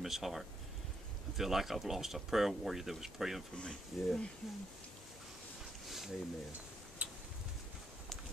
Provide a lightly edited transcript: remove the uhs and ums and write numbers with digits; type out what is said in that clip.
His heart. I feel like I've lost a prayer warrior that was praying for me. Yeah. Amen.